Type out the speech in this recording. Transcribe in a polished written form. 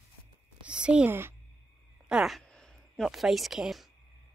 See ya. Ah, not face cam.